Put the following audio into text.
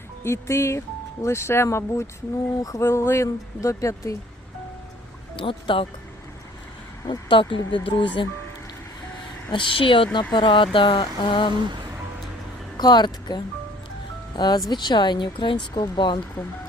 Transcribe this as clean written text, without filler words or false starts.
Іти лише, мабуть, ну, хвилин до 5. От так. От так, любі друзі. А ще одна порада. Картки. Звичайні українського банку.